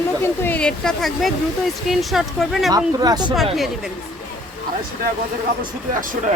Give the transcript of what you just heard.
কিন্তু এই রেটটা থাকবে। দ্রুত স্ক্রিনশট করবেন এবং দ্রুত পাঠিয়ে দিবেন। 250 টাকা গজের কাপড় শুধু 100 টাকা।